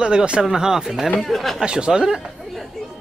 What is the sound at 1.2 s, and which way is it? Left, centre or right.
Speech, centre.